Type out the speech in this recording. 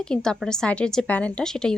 কিন্তু আপনারা সাইডের যে প্যানেলটা সেটা।